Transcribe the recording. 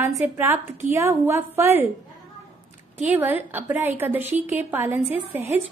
से प्राप्त किया हुआ फल केवल अपरा एकादशी के पालन से सहज।